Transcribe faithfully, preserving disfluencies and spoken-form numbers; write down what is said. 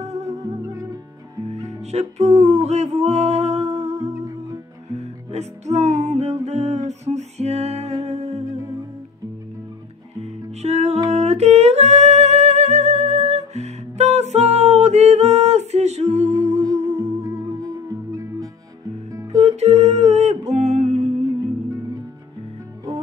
Je pourrais voir les splendeurs de son ciel. Je redirai dans son divin séjour que tu es bon.